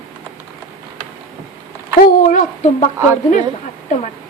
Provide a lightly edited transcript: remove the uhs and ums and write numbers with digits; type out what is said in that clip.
Gol attım bak, gördünüz mü? Attım attım.